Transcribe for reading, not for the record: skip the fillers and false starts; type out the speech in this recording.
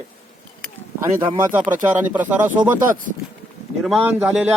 आणि धम्माचा प्रचार आणि प्रसारासोबतच निर्माण झालेल्या.